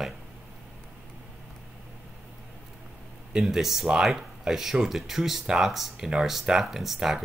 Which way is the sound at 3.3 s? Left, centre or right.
Centre.